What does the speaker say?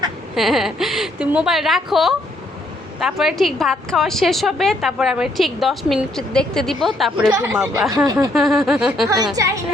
তুমি মোবাইল রাখো, তারপরে ঠিক ভাত খাওয়া শেষ হবে, তারপরে আমি ঠিক 10 মিনিট দেখতে দিব, তারপরে ঘুমাবা। আমি চাই না।